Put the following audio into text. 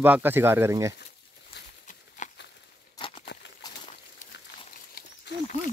बाघ का शिकार करेंगे।